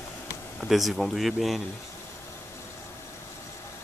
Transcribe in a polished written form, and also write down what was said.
Adesivão do GBN ali.